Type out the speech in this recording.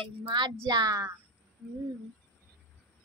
মাজা।